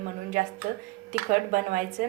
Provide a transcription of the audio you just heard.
म्हणून जास्त तिखट बनवायचं.